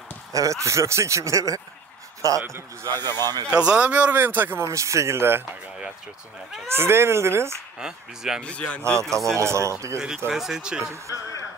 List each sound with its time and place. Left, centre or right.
0.3 s speech: right
2.9 s speech: right
3.4 s speech: centre
4.6 s speech: right
6.7 s speech: right
7.8 s speech: centre
8.4 s speech: centre
9.2 s speech: right
9.9 s speech: centre